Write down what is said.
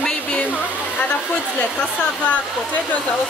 Maybe other foods like cassava, potatoes are also.